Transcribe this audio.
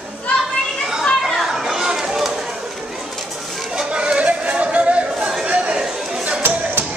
Go, Fernie, get Sparta!